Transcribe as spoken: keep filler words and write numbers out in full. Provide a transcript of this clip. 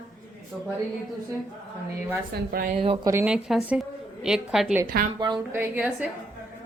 તો ભરી લીધું છે અને વાસણ પણ અહીંયા કરી નાખ્યા છે. એક ખાટલે ઠામ પણ ઉટકાઈ ગયા છે.